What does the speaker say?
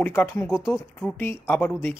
পরিকাঠামোগত ত্রুটি আবারও।